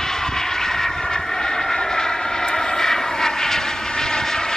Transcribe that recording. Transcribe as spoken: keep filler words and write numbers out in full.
(no speech)